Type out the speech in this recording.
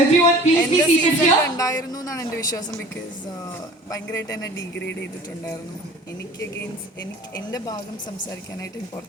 Everyone, please be എന്റെ seated here. ഉണ്ടായിരുന്നു എന്നാണ് എന്റെ വിശ്വാസം. Because ഭയങ്കരമായിട്ട് എന്നെ ഡീഗ്രേഡ് ചെയ്തിട്ടുണ്ടായിരുന്നു. എനിക്ക് അഗെയിൻസ്റ്റ്, എനിക്ക് എന്റെ ഭാഗം സംസാരിക്കാനായിട്ട്.